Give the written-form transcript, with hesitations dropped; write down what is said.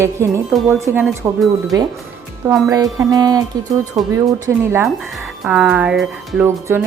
দেখিনি, তো বলছে এখানে ছবি উঠবে। তো আমরা এখানে কিছু ছবিও উঠে নিলাম। আর লোকজন।